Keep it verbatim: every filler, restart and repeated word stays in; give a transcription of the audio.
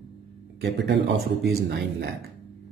Capital of rupees nine lakh.